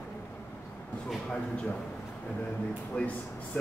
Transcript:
Sort of hydrogel, and then they place